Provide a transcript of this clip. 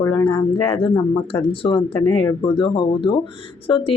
ಅಂದರೆ ಅದು ನಮ್ಮ ಕನಸು ಅಂತಲೇ ಹೇಳ್ಬೋದು. ಹೌದು. ಸೊ.